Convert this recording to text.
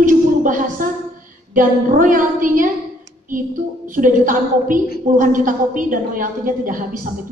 70 bahasa, dan royaltinya itu sudah jutaan kopi, puluhan juta kopi, dan royaltinya tidak habis sampai.